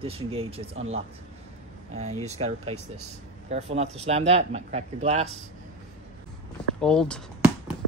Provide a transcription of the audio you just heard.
Disengage, it's unlocked. And you just got to replace this. Careful not to slam that, might crack your glass. Old.